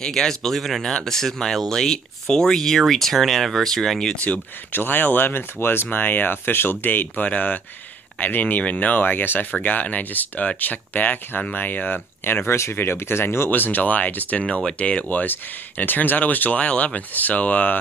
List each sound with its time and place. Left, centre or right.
0.0 s speech: centre
4.1 s speech: left
4.7 s speech: left
5.9 s speech: left
13.5 s speech: left